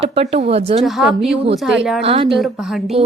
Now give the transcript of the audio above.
पट वजन कमी चहा पिऊन होते आणि झाल्यानंतर भांडी.